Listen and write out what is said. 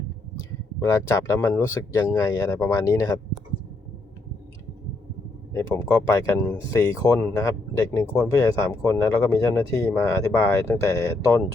เวลาจับแล้วมันรู้สึกยังไงอะไรประมาณนี้นะครับ นี่ผมก็ไปกัน 4 คนนะครับ เด็ก 1 คนผู้ใหญ่ 3 คนนะแล้วก็มีเจ้าหน้าที่มาอธิบายตั้งแต่ต้น